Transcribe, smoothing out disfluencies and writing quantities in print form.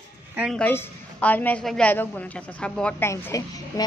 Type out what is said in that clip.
And guys आज मैं इसका एक डायलॉग बोलना चाहता था बहुत टाइम से। मैं।